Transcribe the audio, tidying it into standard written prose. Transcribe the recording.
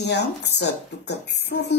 Amiko Zadoka mpisorona.